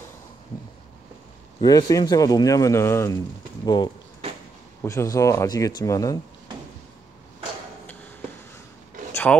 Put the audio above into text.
왜 쓰임새가 높냐면은 뭐 보셔서 아시겠지만은 좌우.